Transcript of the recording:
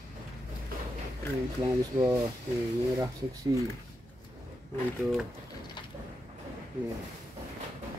Ini tulang habis bos, ini merah seksi untuk ini.